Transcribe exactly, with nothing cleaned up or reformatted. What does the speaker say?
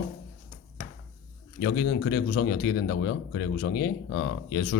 여기는 글의 구성이 어떻게 된다고요? 글의 구성이 어, 예술.